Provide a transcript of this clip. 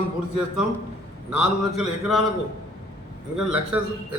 పూర్తి చేస్తాం. 4 లక్షల ఎకరాలకు, ఎందుకంటే లక్ష.